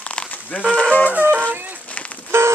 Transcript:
This is.